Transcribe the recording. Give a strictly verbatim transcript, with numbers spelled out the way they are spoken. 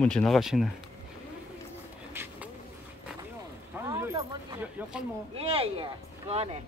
분 지나가시네. 예, 예. 그 안에.